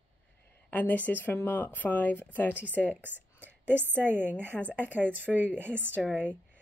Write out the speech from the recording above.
And this is from Mark 5:36. This saying has echoed through history.